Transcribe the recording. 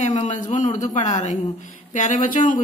मैं मज़मून उर्दू पढ़ा रही हूँ। प्यारे बच्चों, हम।